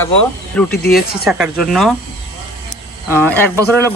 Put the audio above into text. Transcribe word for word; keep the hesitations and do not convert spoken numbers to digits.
রুটি দিয়েছি ছাকার জন্য। এক বছর হলো।